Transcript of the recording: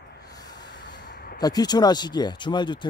자, 귀촌하시기에 주말주택.